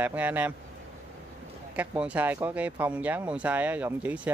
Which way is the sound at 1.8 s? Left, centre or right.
Centre.